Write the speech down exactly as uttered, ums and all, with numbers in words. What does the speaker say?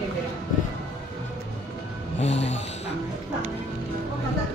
아.